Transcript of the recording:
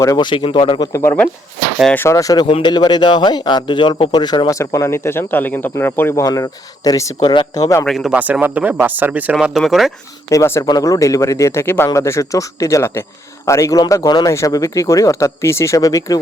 ঘরে বসেই কিন্তু অর্ডার করতে পারবেন। সরাসরি হোম ডেলিভারি দেওয়া হয়। আর যদি অল্প পরিসরে মাছের পোনা নিতে চান তাহলে কিন্তু আপনারা পরিবহনের রিসিভ করে রাখতে হবে। আমরা কিন্তু বাসের মাধ্যমে, বাস সার্ভিসের মাধ্যমে করে এই মাছের পোনাগুলো ডেলিভারি দিয়ে থাকি বাংলাদেশের 64 জেলাতে। আর এইগুলো আমরা গণনা হিসাবে বিক্রি করি, অর্থাৎ পিস হিসাবে বিক্রি।